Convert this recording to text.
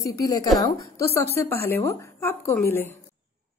Recipe लेकर आऊँ तो सबसे पहले वो आपको मिले।